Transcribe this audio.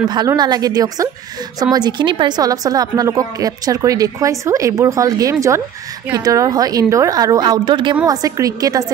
ভালো নালাগে দিয়কচোন। চ' মই যিখিনি পাৰিছোঁ অলপ চলপ আপোনালোকক কেপচাৰ কৰি দেখুৱাইছোঁ। এইবোৰ হ'ল গেম জ'ন, ভিতৰৰ হয়, ইনড'ৰ আৰু আউটড'ৰ গেমো আছে, ক্ৰিকেট আছে।